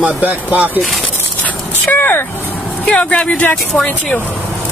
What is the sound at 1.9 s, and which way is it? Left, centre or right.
Vehicle, left.